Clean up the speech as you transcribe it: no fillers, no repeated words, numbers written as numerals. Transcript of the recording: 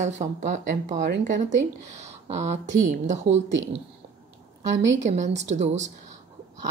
Self-empowering kind of thing. Theme, the whole theme. I make amends to those.